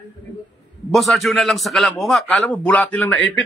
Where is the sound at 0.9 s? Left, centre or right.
Centre.